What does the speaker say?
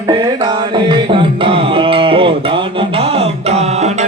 நானே நன்னா. ஓ தானனாம் தானே.